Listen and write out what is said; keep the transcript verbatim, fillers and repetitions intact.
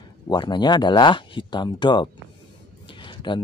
Warnanya adalah hitam dop. Dan